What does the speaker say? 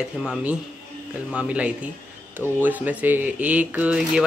थे मामी, कल मामी लाई थी, तो वो इसमें से एक ये।